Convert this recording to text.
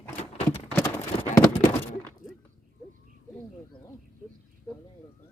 การกิน